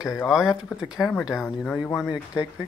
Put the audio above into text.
Okay, I have to put the camera down. You know, you want me to take pictures?